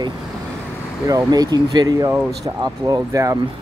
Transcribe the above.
You know, making videos to upload them.